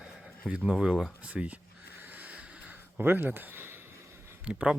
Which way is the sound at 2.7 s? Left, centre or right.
Right.